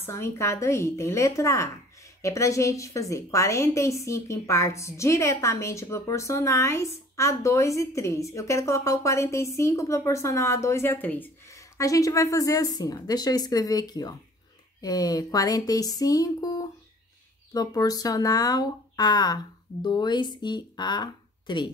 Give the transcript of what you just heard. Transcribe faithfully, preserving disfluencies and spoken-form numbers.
Em cada item. Letra A. É pra gente fazer quarenta e cinco em partes diretamente proporcionais a dois e três. Eu quero colocar o quarenta e cinco proporcional a dois e a três. A gente vai fazer assim, ó. Deixa eu escrever aqui, ó. É, quarenta e cinco proporcional a dois e a três.